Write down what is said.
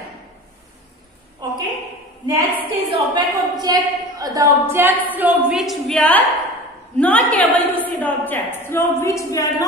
Okay. Next is opaque object, the object through which we are not able to see the object, through which we are